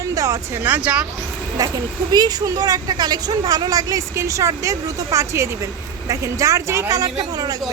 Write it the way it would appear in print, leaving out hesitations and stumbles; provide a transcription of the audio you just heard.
দেওয়া আছে না, যা দেখেন খুবই সুন্দর একটা কালেকশন। ভালো লাগলে স্ক্রিনশট দিয়ে দ্রুত পাঠিয়ে দিবেন। দেখেন যার যেই কালারটা ভালো লাগবে।